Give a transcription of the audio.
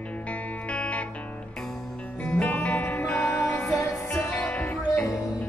And all the miles that separate.